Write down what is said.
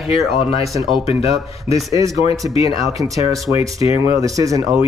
Here, all nice and opened up. This is going to be an Alcantara suede steering wheel. This is an OE.